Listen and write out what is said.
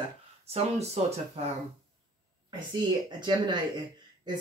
Some sort of, I see a Gemini is.